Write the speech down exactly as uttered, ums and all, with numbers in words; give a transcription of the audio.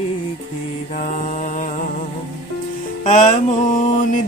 ঘেরা। এমন।